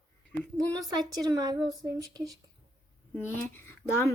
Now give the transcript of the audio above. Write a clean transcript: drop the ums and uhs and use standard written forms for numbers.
Bunun saçları mavi olsaymış keşke. Niye? Daha mı?